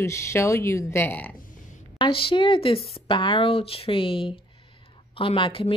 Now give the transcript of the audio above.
Show you that. I shared this spiral tree on my community.